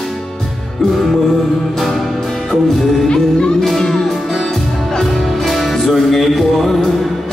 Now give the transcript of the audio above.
Ước mơ không thể đến, rồi ngày qua.